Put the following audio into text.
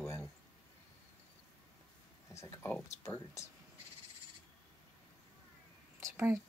And he's like, oh, it's birds. Surprised.